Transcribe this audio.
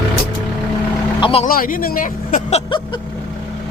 เอาหมองลอยนิดนึงนะ